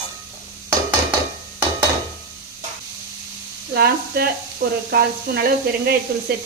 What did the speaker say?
லாஸ்ட்டாக ஒரு 1/4 ஸ்பூன் அளவு பெருங்காயத்தூள் சேர்த்து.